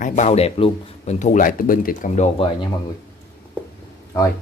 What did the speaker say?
Máy bao đẹp luôn, mình thu lại từ bên tiệm cầm đồ về nha mọi người. Rồi.